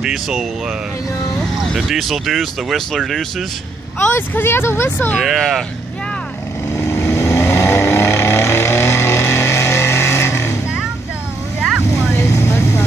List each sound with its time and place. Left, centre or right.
0.0 s speech: centre
4.0 s speech: left
5.2 s speech: centre
6.7 s vehicle: left
12.0 s vehicle: left